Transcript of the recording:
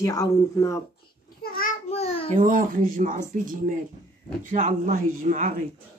عاونتنا. ايوا نجمع ربي ديمال ان شاء الله يجمع غيط.